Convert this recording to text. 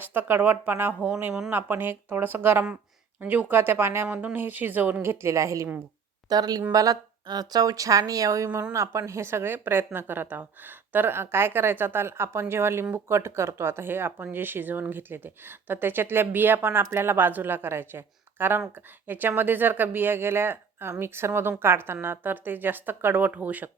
जास्त कडवटपणा होऊ नये म्हणून आपण हे थोडंसं गरम म्हणजे उकळत्या पाण्यामधून हे शिजवून घेतलेलं आहे लिंबू. तर लिंबाला चव छान यावी म्हणून आपण हे सगळे प्रयत्न करत आहोत. तर काय करायचं आता, आपण जेव्हा लिंबू कट करतो, आता हे आपण जे शिजवून घेतले ते, तर त्याच्यातल्या बिया पण आपल्याला बाजूला करायच्या आहे. कारण याच्यामध्ये जर का बिया गेल्या मिक्सरमधून काढताना तर ते जास्त कडवट होऊ शकतं.